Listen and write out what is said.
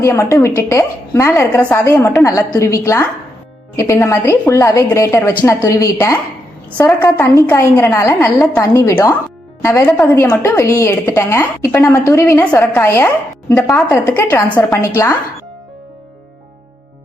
மட்டும் விட்டுட்டு மேலே இருக்கிற சதையை மட்டும் நல்லா துருவிக்கலாம். இப்போ இந்த மாதிரி ஃபுல்லாகவே கிரேட்டர் வச்சு நான் துருவிட்டேன். சொரக்காய் தண்ணி காய்ங்கிறனால நல்லா தண்ணி விடும். நான் விதை பகுதியை மட்டும் வெளியே எடுத்துட்டேங்க. இப்போ நம்ம துருவின சொரக்காயை இந்த பாத்திரத்துக்கு டிரான்ஸ்ஃபர் பண்ணிக்கலாம்.